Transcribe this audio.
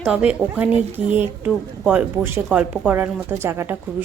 তবে ওখানে গিয়ে একটু বসে গল্প করার মতো জায়গাটা খুবই।